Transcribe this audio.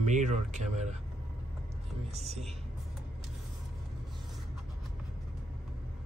Mirror camera. Let me see.